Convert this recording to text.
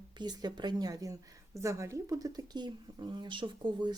Після прання він взагалі буде такий шовковистий.